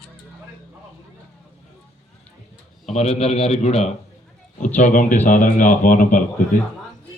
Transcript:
అమరేందర్ గారికి కూడా ఉత్సవ కమిటీ సాధారణంగా ఆహ్వానం పలుకుతుంది.